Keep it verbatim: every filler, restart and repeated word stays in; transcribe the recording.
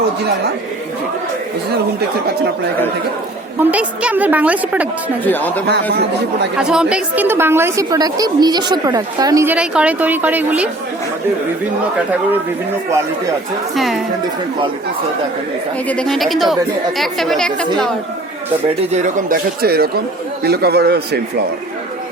Original না? Original home টেক্সের পাচ্ছেন আপনারা এখান থেকে। হোমটেক্স কি আমাদের বাংলাদেশি প্রোডাক্ট নাকি? জি, আমাদের হ্যাঁ, বাংলাদেশি প্রোডাক্ট। আচ্ছা, হোমটেক্স কিন্তু বাংলাদেশি প্রোডাক্টই, নিজস্ব প্রোডাক্ট, তারা নিজেরাই করে, তৈরি করে এগুলি। আমাদের বিভিন্ন ক্যাটাগরির বিভিন্ন কোয়ালিটি আছে। হ্যাঁ। Different different quality. সে দেখেন এটা। এই যে দেখুন, এটা কিন্তু একটা বেডে একটা বেডে একটা flower। The বেডে যেরকম দেখাচ্ছে এরকম পিলো কাভারের সেম ফ্লাওয়ার।